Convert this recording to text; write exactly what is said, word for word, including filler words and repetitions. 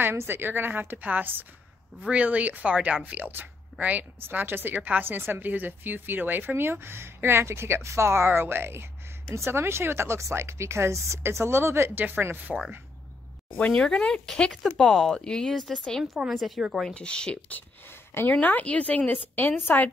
Times that you're gonna have to pass really far downfield, right? It's not just that you're passing to somebody who's a few feet away from you, you're gonna have to kick it far away. And so let me show you what that looks like, because it's a little bit different form. When you're gonna kick the ball, you use the same form as if you were going to shoot. And you're not using this inside